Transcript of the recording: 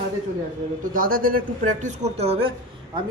হাতে চলে আসবে। তো দাদাদের একটু প্র্যাকটিস করতে হবে। আমি।